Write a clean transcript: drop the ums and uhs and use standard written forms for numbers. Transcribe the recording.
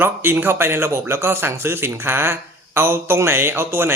ล็อกอินเข้าไปในระบบแล้วก็สั่งซื้อสินค้า เอาตรงไหนเอาตัวไหน